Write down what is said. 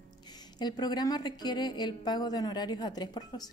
El programa requiere el pago de honorarios a tres